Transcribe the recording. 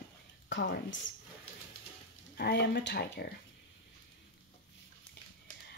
Collins. I am a tiger.